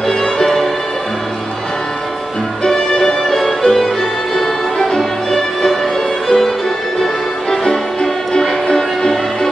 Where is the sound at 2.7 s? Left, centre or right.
Centre.